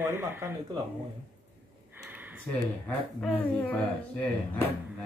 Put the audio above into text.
Ini makan itu lamo ya. Sehat, Nazifah, sehat.